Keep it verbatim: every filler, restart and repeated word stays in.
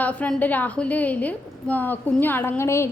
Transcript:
Front രാഹുലിന്റെ കയ്യിൽ കുഞ്ഞ് അടങ്ങണേ.